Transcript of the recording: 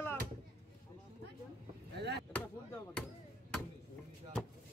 একটা ফুল দাও।